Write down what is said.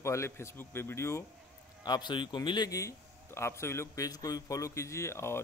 पहले फेसबुक पे वीडियो आप सभी को मिलेगी, तो आप सभी लोग पेज को भी फॉलो कीजिए और।